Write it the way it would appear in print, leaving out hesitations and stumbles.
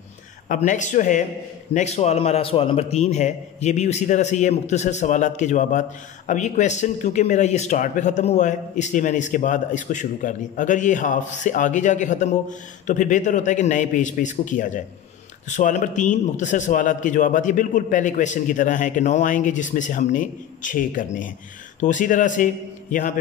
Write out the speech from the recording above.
अब नेक्स्ट जो है, नेक्स्ट सवाल हमारा सवाल नंबर 3 है। ये भी उसी तरह से ये मुख्तसर सवालात के जवाबात। अब ये क्वेश्चन क्योंकि मेरा ये स्टार्ट पे ख़त्म हुआ है इसलिए मैंने इसके बाद इसको शुरू कर लिया। अगर ये हाफ से आगे जाके ख़त्म हो तो फिर बेहतर होता है कि नए पेज पे इसको किया जाए। तो सवाल नंबर 3 मुख्तसर सवालात के जवाबात, ये बिल्कुल पहले क्वेश्चन की तरह है कि 9 आएंगे जिसमें से हमने 6 करने हैं। तो उसी तरह से यहाँ पे।